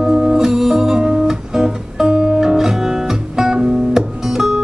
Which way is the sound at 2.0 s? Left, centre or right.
Right.